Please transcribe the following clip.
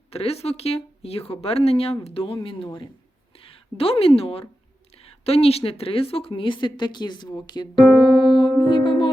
Тризвуки, їх обернення в до мінорі. До мінор. Тонічний тризвук містить такі звуки: до, мі бемоль.